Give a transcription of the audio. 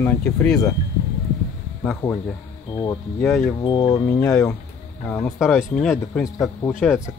Антифриза на Хонде. Вот, я его меняю, ну, стараюсь менять, да, в принципе, так получается.